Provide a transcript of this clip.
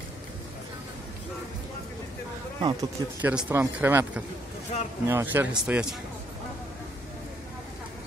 А, тут є такий ресторан «Креветка». У нього черги стоять.